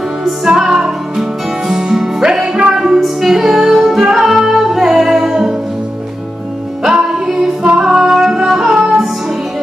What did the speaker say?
Side, fragrance filled the veil, by far the sweetest.